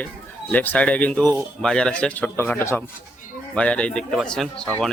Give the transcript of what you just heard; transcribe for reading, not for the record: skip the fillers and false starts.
Left সাইডে কিন্তু বাজার আছে, ছোট্টখাটো সব বাজার, এই দেখতে পাচ্ছেন সব অনেক।